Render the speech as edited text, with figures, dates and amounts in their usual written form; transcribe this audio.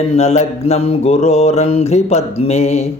లగ్నం గురోరంఘ్రిపద్మే.